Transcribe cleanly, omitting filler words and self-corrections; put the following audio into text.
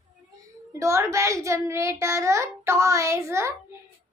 Doorbell generator, toys.